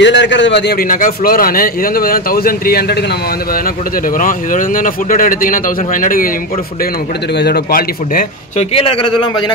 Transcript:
இதில் இருக்கிறது பார்த்தீங்க அப்படின்னாக்கா ஃப்ளோரானு. இது வந்து பார்த்தீங்கன்னா 1300க்கு நம்ம வந்து பார்த்தீங்கன்னா கொடுத்துட்டு இருக்கிறோம். இதோட வந்து என்ன ஃபுட்டோட எடுத்தீங்கன்னா 1500 இம்போர்ட் ஃபுட்டு நம்ம கொடுத்துருக்கோம். இதோட quality food. So கீழே இருக்கிறதெல்லாம் பார்த்தீங்கன்னா.